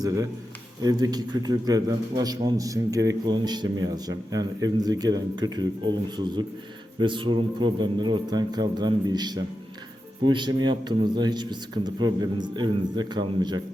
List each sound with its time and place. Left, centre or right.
0.0 s a man's voice: centre